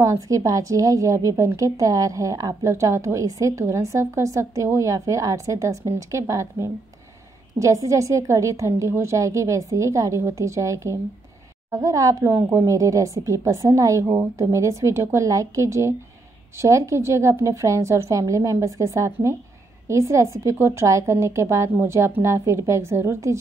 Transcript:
Prawns की भाजी है यह भी बनके तैयार है। आप लोग चाहो तो इसे तुरंत सर्व कर सकते हो या फिर 8 से 10 मिनट के बाद में। जैसे जैसे कढ़ी ठंडी हो जाएगी वैसे ही गाढ़ी होती जाएगी। अगर आप लोगों को मेरी रेसिपी पसंद आई हो तो मेरे इस वीडियो को लाइक कीजिए, शेयर कीजिएगा अपने फ्रेंड्स और फैमिली मेम्बर्स के साथ में। इस रेसिपी को ट्राई करने के बाद मुझे अपना फीडबैक ज़रूर दीजिए।